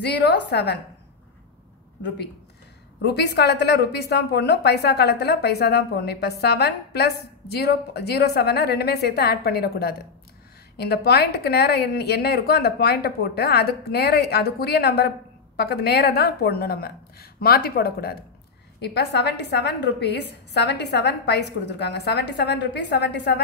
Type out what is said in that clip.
07 rupee. Rupees காலத்தில் rupees தான் போடணும், பைசா காலத்தில் பைசா தான் போடணும். இப்போ 7 + 0 0 7 ரெண்டுமே சேர்த்து ஆட் பண்ணிடக்கூடாது. இந்த பாயிண்ட்டுக்கு நேரம் என்ன இருக்கோ அந்த பாயிண்ட்டை போட்டு அதுக்கு நேர அதுக்குரிய நம்பரை பக்கத்து நேராக தான் போடணும், நம்ம மாற்றி போடக்கூடாது. இப்போ 77 rupees 77 பைஸ் கொடுத்துருக்காங்க. 77 rupees 77.